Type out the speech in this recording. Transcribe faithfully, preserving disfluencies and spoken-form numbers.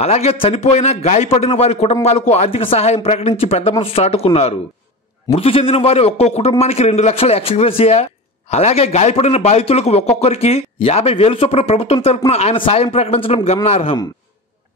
అలాగే చనిపోయిన గాయపడిన వారి కుటుంబాలకు ఆర్థిక సహాయం ప్రకటించి పెద్ద మనసు చాటుకున్నారు. మృతి చెందిన వారి ఒక్కో కుటుంబానికి రెండు లక్షల ఎక్స్గ్రేషియా, అలాగే గాయపడిన బాధితులకు ఒక్కొక్కరికి యాభై వేలు చొప్పున ప్రభుత్వం తరపున ఆయన సాయం ప్రకటించడం గమనార్హం.